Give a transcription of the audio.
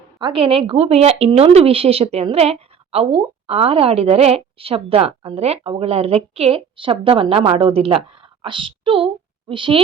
ಹಾಗೆಯೇ ಗೂಬೆಯ ಇನ್ನೊಂದು ವಿಶೇಷತೆ ಅಂದರೆ ಅವು ಹಾರಾಡಿದರೆ ಶಬ್ದ, ಅಂದರೆ ಅವುಗಳ ರೆಕ್ಕೆ ಶಬ್ದವನ್ನು ಮಾಡೋದಿಲ್ಲ. ಅಷ್ಟು ವಿಶೇಷ.